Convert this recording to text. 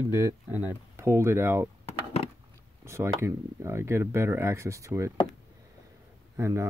It and I pulled it out so I can get a better access to it. And